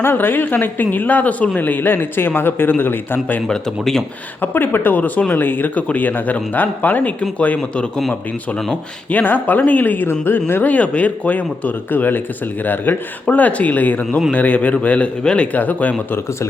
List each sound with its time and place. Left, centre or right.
0.0 s speech: left
3.4 s speech: centre
4.4 s speech: left
8.7 s speech: left
15.5 s speech: left